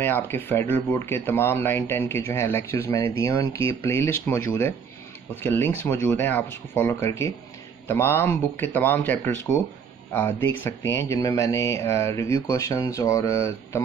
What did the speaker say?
आपके federal board के तमाम 9, 10 के जो हैं लेक्चर्स मैंने दिए हैं, उनकी प्लेलिस्ट मौजूद है, उसके लिंक्स मौजूद हैं, आप उसको फॉलो करके तमाम बुक के तमाम चैप्टर्स को देख सकते हैं, जिनमें मैंने रिव्यू क्वेश्चंस और तमाम।